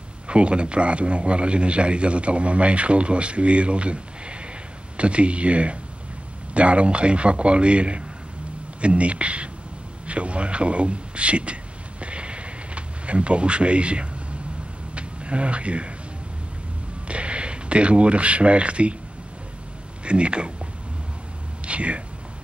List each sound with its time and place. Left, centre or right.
0.3 s a man's voice: right
12.0 s a sound: right
15.0 s speech: right
17.1 s speech: right
20.1 s a man's voice: right
21.6 s speech: right